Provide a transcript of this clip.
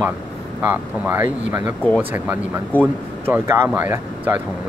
啊，同埋喺移民嘅過程問移民官，再加埋咧就係同。